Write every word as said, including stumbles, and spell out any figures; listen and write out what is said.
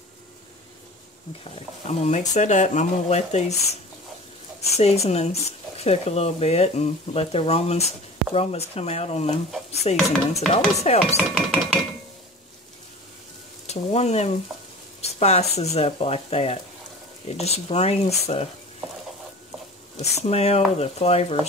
Okay, I'm gonna mix that up, and I'm gonna let these seasonings cook a little bit and let the aromas, aromas come out on the seasonings. It always helps to warm them spices up like that. It just brings the, the smell, the flavors.